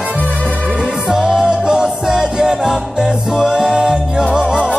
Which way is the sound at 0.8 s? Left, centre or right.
Centre.